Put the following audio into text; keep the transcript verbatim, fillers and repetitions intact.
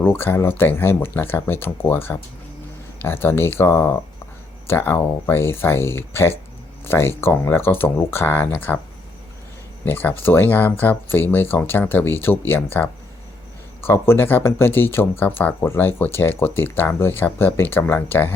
ลูกค้าเราแต่งให้หมดนะครับ ไม่ต้องกลัวครับ อตอนนี้ก็ จะเอาไปใส่แพ็คใส่กล่องแล้วก็ส่งลูกค้านะครับ เนี่ยครับสวยงามครับฝีมือของช่างทวีทูบเอี่ยมครับ ขอบคุณนะครับเพื่อนๆที่ชมครับฝากกดไลค์กดแชร์กดติดตามด้วยครับ เพื่อเป็นกำลังใจให้